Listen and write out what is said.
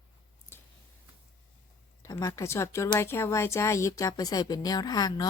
ถ้ามักถ้าชอบจดไว้แคปไว้จ้าหยิบจับไปใส่เป็นแนวทางเนาะ